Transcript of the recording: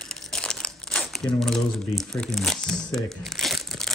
Getting one of those would be freaking sick.